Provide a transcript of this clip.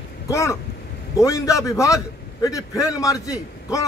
କ'ଣ ଗୋଇନ୍ଦା ବିଭାଗ ଏଠି ଫେଲ୍ ମାରିଛି? କ'ଣ?